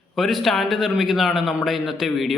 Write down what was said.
ഒരു സ്റ്റാൻഡ് നിർമ്മിക്കുന്നതാണ് നമ്മുടെ ഇന്നത്തെ വീഡിയോ.